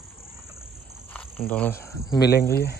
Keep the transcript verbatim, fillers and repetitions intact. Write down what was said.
दोनों मिलेंगे ये।